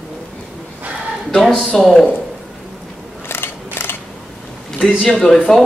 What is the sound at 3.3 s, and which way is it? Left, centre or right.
Scissors, left.